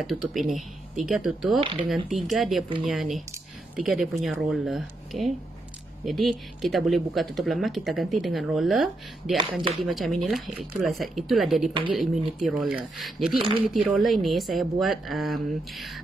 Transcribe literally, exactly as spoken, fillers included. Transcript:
Tutup ini. Tiga tutup dengan tiga dia punya ni. Tiga dia punya roller. Okey. Jadi kita boleh buka tutup lama, kita ganti dengan roller, dia akan jadi macam inilah. Itulah itulah dia dipanggil immunity roller. Jadi immunity roller ini saya buat um,